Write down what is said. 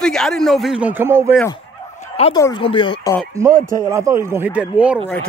I didn't know if he was going to come over here. I thought it was going to be a mudtail. I thought he was going to hit that water right there.